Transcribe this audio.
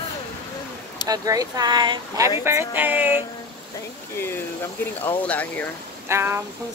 A great time. Happy birthday. Thank you. I'm getting old out here. Who's